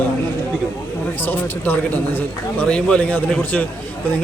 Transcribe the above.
Soft ടാർഗറ്റാണ് പറയുമ്പോൾ, അല്ലെങ്കിൽ അതിനെക്കുറിച്ച് ഇപ്പോൾ നിങ്ങൾ.